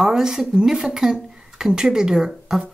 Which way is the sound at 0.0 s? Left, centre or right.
Centre.